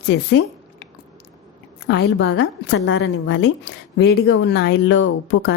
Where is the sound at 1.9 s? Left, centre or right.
Left.